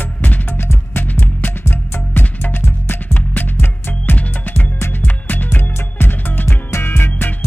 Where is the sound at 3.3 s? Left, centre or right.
Left.